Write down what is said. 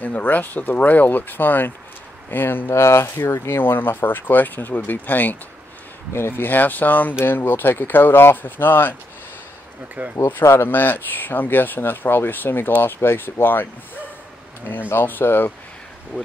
And the rest of the rail looks fine. And here again, one of my first questions would be paint. And if you have some, then we'll take a coat off. If not, okay, we'll try to match. I'm guessing that's probably a semi-gloss basic white. And also, would